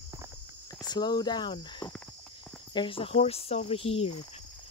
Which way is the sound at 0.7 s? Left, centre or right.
Centre.